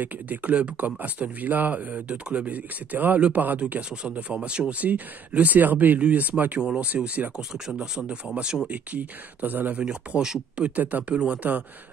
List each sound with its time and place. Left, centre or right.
0.0 s speech: right
3.2 s speech: right
3.4 s speech: right
6.6 s speech: centre
6.9 s speech: right
7.3 s speech: centre
8.6 s speech: right
9.8 s speech: centre
10.8 s speech: right
11.1 s speech: right